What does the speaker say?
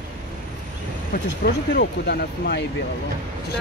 Pa ćeš pružiti ruku danas Maji Bilalu? Ćeš